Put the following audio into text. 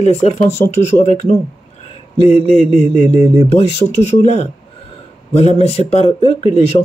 Les servants sont toujours avec nous. Les boys sont toujours là. Voilà, mais c'est par eux que les gens